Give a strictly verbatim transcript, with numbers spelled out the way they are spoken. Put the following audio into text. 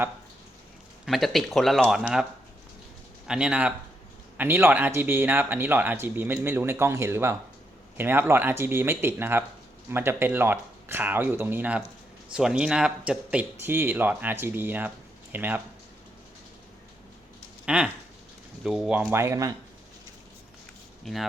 มันจะติดคนละหลอดนะครับ อันนี้นะครับ อันนี้หลอด RGB นะครับ อันนี้หลอด RGB ไม่ไม่รู้ในกล้องเห็นหรือเปล่า เห็นไหมครับ หลอด RGB ไม่ติดนะครับ มันจะเป็นหลอดขาวอยู่ตรงนี้นะครับ ส่วนนี้นะครับจะติดที่หลอด RGB นะครับ เห็นไหมครับ อ่ะ ดู warm white กันบ้าง นี่นะครับ